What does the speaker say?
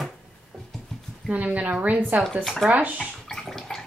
Then I'm gonna rinse out this brush.